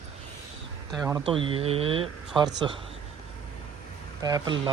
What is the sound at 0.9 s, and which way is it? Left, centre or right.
Speech, centre.